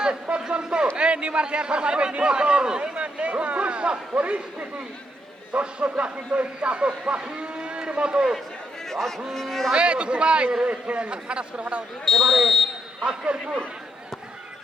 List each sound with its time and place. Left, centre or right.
0.3 s a sound: right
2.1 s a man's voice: right
3.0 s a man's voice: right
5.5 s a man's voice: right
9.0 s speech: centre
9.7 s a man's voice: right
12.0 s speech: centre
13.1 s a man's voice: right